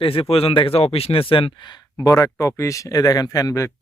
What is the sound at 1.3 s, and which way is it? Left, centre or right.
Speech, left.